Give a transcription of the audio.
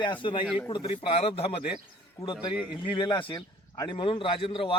असं नाही, कुठंतरी प्रारब्धामध्ये कुठंतरी लिहिलेलं असेल आणि म्हणून राजेंद्र वाघ.